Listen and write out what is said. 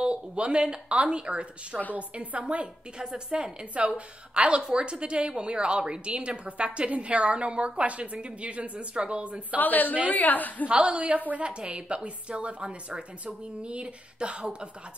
Woman on the earth struggles in some way because of sin. And so I look forward to the day when we are all redeemed and perfected and there are no more questions and confusions and struggles and selfishness. Hallelujah. Hallelujah for that day. But we still live on this earth. And so we need the hope of God's